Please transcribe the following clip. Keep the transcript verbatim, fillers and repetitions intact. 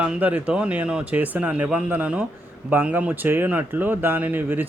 నేను చేసిన నిబంధనను భంగము చేయునట్లు దానిని విరిచి.